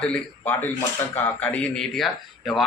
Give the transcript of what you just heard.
Bottle మొత్తం కడిగి నీట్గా.